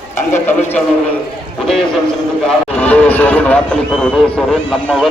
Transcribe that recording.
தங்க தமிழ்ச்செல்வன் அவர்கள் உதயசூரியன் சின்னத்திற்கு உதயசூரியன் வாக்களிப்பவர் உதயசூரியன் நம்மவர்.